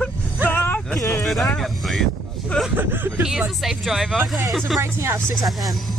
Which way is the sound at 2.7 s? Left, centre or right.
Right.